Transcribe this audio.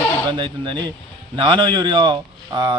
ఇబ్బంది అవుతుందని nano urea.